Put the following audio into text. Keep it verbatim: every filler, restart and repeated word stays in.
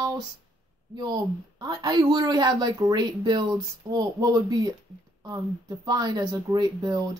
House. You know, I, I literally had like great builds, well, what would be um defined as a great build.